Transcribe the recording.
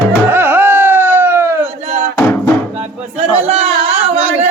काय पसरला.